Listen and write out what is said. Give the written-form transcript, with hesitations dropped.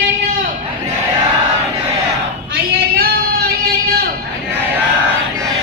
ಅಯ್ಯಯ್ಯೋ ಅಯ್ಯಯ್ಯೋ.